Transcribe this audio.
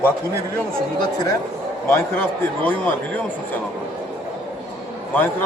Bak bu ne biliyor musun? Bu da tren. Minecraft diye bir oyun var, biliyor musun sen onu? Minecraft.